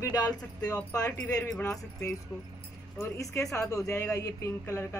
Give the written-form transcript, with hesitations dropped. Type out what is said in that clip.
भी डाल सकते हो आप, पार्टी वेयर भी बना सकते हो इसको। और इसके साथ हो जाएगा ये पिंक कलर का।